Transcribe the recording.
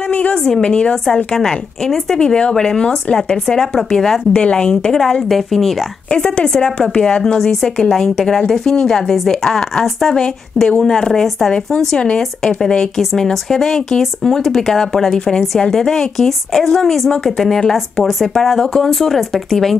Amigos, bienvenidos al canal. En este video veremos la tercera propiedad de la integral definida. Esta tercera propiedad nos dice que la integral definida desde A hasta B de una resta de funciones f de x menos g de x multiplicada por la diferencial de dx es lo mismo que tenerlas por separado con su respectiva